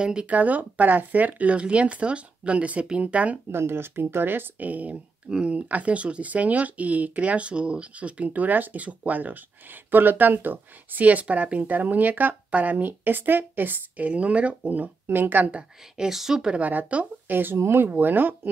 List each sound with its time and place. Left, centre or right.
0.0 s speech: centre
0.4 s speech: right
3.5 s speech: right
15.0 s speech: right
16.1 s speech: centre
16.6 s speech: right